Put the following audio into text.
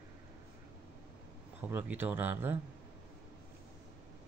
Qoplab ketaverardi.